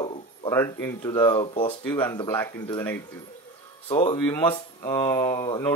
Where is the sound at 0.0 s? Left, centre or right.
Centre.